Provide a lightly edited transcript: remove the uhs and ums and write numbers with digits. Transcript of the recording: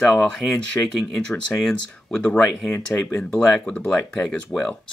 handshaking entrance hands with the right hand tape in black with the black peg as well.